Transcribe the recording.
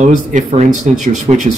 If, for instance, your switch is